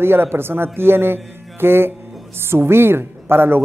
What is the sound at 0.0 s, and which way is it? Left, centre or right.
Speech, right.